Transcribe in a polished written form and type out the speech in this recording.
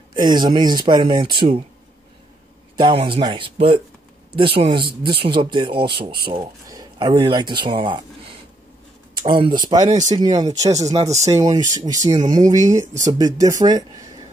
Is Amazing Spider-Man 2. That one's nice, but this one's up there also. So I really like this one a lot. The spider insignia on the chest is not the same one we see in the movie. It's a bit different.